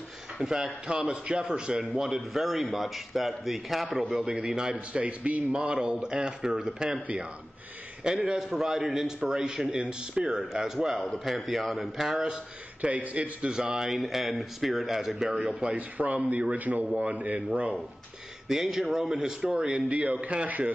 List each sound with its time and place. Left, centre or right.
0.4 s speech: centre
0.8 s a man's voice: right
2.3 s a man's voice: centre
4.1 s speech: centre
4.7 s a man's voice: right
8.4 s a man's voice: centre
12.8 s a man's voice: right
13.8 s a man's voice: centre
15.7 s a man's voice: right
18.5 s a man's voice: centre; by 20.7 s right